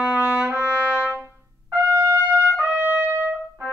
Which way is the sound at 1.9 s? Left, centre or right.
Right.